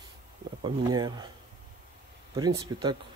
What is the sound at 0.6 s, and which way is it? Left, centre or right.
Speech, centre.